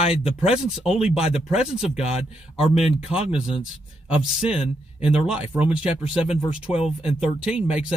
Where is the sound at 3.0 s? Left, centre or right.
Centre.